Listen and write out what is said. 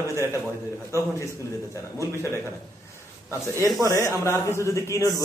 ভিতরে একটা ভয় তৈরি হয়, তখন সে স্কুলে যেতে চায় না। মূল বিষয়টা এখানে। আচ্ছা, এরপরে আমরা আর কিছু যদি কি নোট।